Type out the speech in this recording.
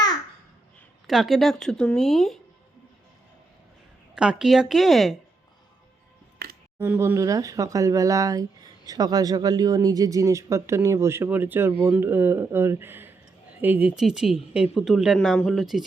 কাকে ডাকছো তুমি? কাকিয়াকে? বন্ধুরা, সকালবেলায় সকাল সকালই ও নিজের জিনিসপত্র নিয়ে বসে পড়েছে। ওর বন্ধু, ওর এই যে চিচি, এই পুতুলটার নাম হলো চিচি।